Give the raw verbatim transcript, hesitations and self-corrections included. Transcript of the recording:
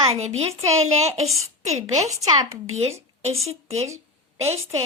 Yani bir T L eşittir beş çarpı bir eşittir beş T L.